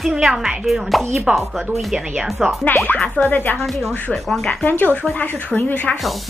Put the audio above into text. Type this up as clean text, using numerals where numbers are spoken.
尽量买这种低饱和度一点的颜色，奶茶色再加上这种水光感，咱就说它是唇欲杀手。